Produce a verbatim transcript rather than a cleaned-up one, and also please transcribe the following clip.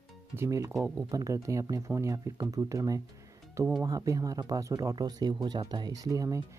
Gmail को open करते हैं अपने फ़ोन या फिर कंप्यूटर में, तो वो वहाँ पे हमारा password auto save हो जाता है। इसलिए हमें।